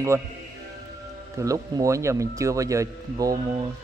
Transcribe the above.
Luôn. Từ lúc mua đến giờ mình chưa bao giờ vô mua.